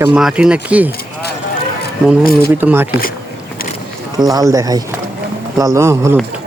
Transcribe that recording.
মাটি না কি মনে হয়, মেবি তো মাটি, লাল দেখাই, লাল না হলুদ।